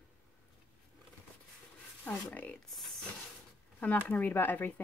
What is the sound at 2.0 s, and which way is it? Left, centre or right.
Speech, left.